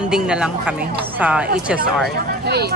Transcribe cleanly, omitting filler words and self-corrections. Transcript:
Ending na lang kami sa HSR.